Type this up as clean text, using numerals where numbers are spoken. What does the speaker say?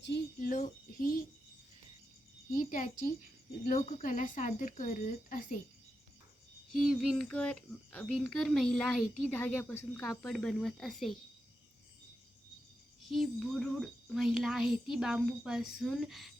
ही त्याची लोककला सादर करत असे. ही विणकर महिला आहे. ती धाग्यापासून कापड बनवत असे. ही बुरुड महिला आहे. ती बांबूपासून.